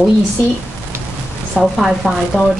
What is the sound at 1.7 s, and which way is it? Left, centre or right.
Speech, centre.